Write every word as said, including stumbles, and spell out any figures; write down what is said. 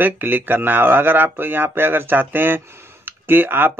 पे क्लिक करना है। और अगर आप यहाँ पे अगर चाहते हैं कि आप।